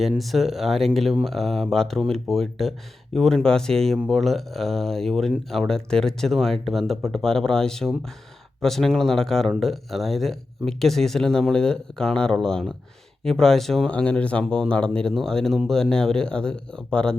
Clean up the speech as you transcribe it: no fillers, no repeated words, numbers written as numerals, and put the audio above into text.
Gents ആരെങ്കിലും ബാത്റൂമിൽ പോയിട്ട് യൂറിൻ പാസ് ചെയ്യുമ്പോൾ യൂറിൻ അവിടെ തെറിച്ചതുമായിട്ട് ബന്ധപ്പെട്ട് പല പ്രാവശ്യവും പ്രശ്നങ്ങൾ നടക്കാറുണ്ട്. അതായത് മിക്ക സീസണിലും നമ്മളിത് കാണാറുള്ളതാണ്. ഈ പ്രാവശ്യവും അങ്ങനൊരു സംഭവം നടന്നിരുന്നു. അതിന് മുമ്പ് തന്നെ അവർ അത് പറഞ്ഞ്.